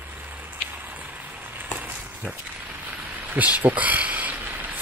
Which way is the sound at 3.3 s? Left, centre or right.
Right.